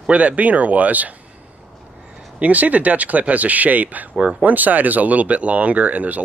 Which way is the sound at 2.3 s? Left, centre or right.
Right.